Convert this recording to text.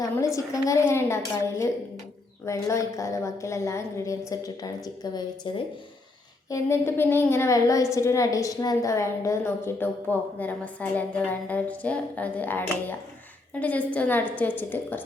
നമ്മൾ ചിക്കൻ കറി ഇങ്ങനെ ഉണ്ടാക്കുക, അതിൽ വെള്ളം ഒഴിക്കാതെ ബാക്കിയുള്ള എല്ലാ ഇൻഗ്രീഡിയൻസും ഇട്ടിട്ടാണ് ചിക്കൻ വേവിച്ചത്. എന്നിട്ട് പിന്നെ ഇങ്ങനെ വെള്ളം ഒഴിച്ചിട്ട് ഒരു അഡീഷണൽ എന്താ വേണ്ടത് നോക്കിയിട്ട് ഉപ്പോ ഗരം മസാല എന്താ വേണ്ടത് വെച്ച് അത് ആഡ് ചെയ്യുക. എന്നിട്ട് ജസ്റ്റ് ഒന്ന് അടച്ച് വെച്ചിട്ട് കുറച്ച്.